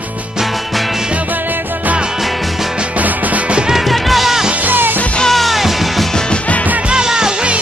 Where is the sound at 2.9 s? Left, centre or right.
Right.